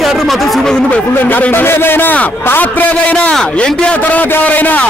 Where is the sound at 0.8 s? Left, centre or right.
Left.